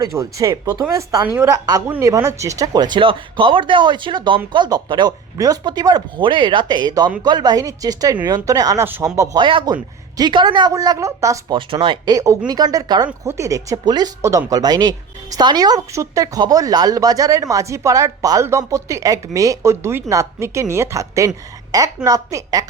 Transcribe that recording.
জ্বলছে। প্রথমে স্থানীয়রা আগুন নেভানোর চেষ্টা করেছিল। খবর দেওয়া হয়েছিল দমকল দপ্তরেও। বৃহস্পতিবার ভোরে রাতে দমকল বাহিনীর চেষ্টায় নিয়ন্ত্রণে আনা সম্ভব হয় আগুন। কী কারণে আগুন লাগলো তা স্পষ্ট নয়। এই অগ্নিকাণ্ডের কারণ খতিয়ে দেখছে পুলিশ ও দমকল বাহিনী। স্থানীয় সূত্রের খবর, লালবাজারের মাঝিপাড়ার পাল দম্পতি এক মেয়ে ও দুই নাতনিকে নিয়ে থাকতেন। এক নাতনি এক